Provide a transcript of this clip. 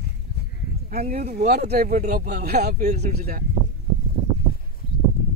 அங்கேருந்து ஓட ட்ரை பண்ணுறாப்பா, பேர் சொல்லிட்டேன்.